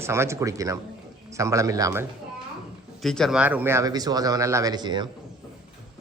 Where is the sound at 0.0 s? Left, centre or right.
Centre.